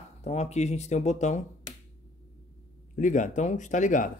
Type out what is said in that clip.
Então aqui a gente tem o botão ligado. Então está ligado.